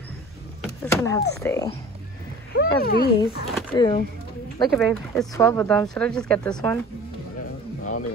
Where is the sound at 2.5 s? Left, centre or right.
Left.